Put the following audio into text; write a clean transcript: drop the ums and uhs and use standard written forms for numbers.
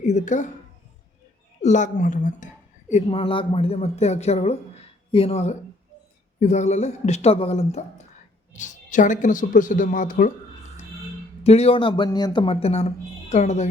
ಇದಕ್ಕೆ ಲಾಕ್ ಮಾಡಿರಿ. ಮತ್ತೆ ಈಗ ಲಾಕ್ ಮಾಡಿದೆ, ಮತ್ತೆ ಅಕ್ಷರಗಳು ಏನೂ ಇದಾಗಲ್ಲ, ಡಿಸ್ಟರ್ಬ್ ಆಗಲ್ಲ ಅಂತ. ಚಾಣಕ್ಯನ ಸುಪ್ರಸಿದ್ಧ ಮಾತುಗಳು ತಿಳಿಯೋಣ ಬನ್ನಿ ಅಂತ ಮತ್ತೆ ನಾನು ಕನ್ನಡದಾಗ.